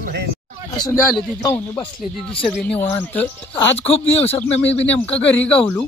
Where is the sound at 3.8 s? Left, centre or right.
Left.